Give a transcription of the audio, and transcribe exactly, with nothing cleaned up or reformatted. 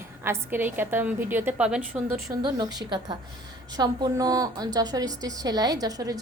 আজকের এই কাঁথা ভিডিওতে পাবেন সুন্দর সুন্দর নকশি কাঁথা, সম্পূর্ণ যশোর স্টিচ সেলাই, যশোরের।